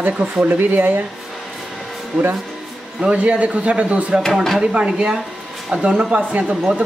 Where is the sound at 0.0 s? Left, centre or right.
Right.